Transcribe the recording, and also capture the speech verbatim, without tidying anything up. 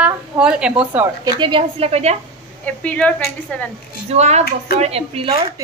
হ'ল এবছৰ। কেতিয়া বিয়া হৈছিলে কৈ দিয়া? এপ্ৰিলৰ টুৱেণ্টি ছেভেন। যোৱা বছৰ এপ্ৰিলৰ।